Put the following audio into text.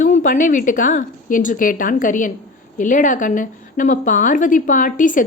இதுவும் பண்ணை வீட்டுக்கா என்று கேட்டான் கரியன். இல்லைடா கண்ணு, நம்ம பார்வதி பாட்டி.